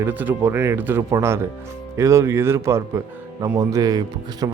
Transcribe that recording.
எடுத்துகிட்டு போகிறேன்னு எடுத்துகிட்டு போனார். ஏதோ ஒரு எதிர்பார்ப்பு, நம்ம வந்து இப்போ கிருஷ்ண.